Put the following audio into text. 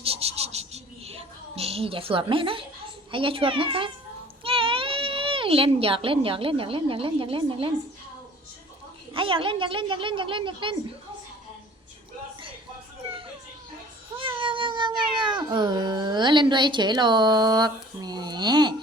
นี่อย่าสวบแม่นะ อย่าสวบนะคะ เล่นหยอกเล่นหยอกเล่นหยอกเล่นหยอกเล่นหยอกเล่นหยอกเล่น อ่ะหยอกเล่นหยอกเล่นหยอกเล่นหยอกเล่นหยอกเล่น เออเล่นด้วยเฉยหรอกแหม